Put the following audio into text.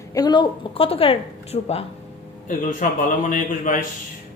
এগুলো কত ক্যারেট রূপা? এগুলো সব ভালো মানে 21-22।